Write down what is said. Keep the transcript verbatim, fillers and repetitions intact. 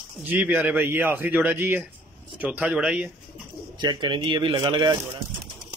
जी प्यारे भाई, ये आखिरी जोड़ा जी है, चौथा जोड़ा ही है। चेक करें जी, ये भी लगा लगाया जोड़ा।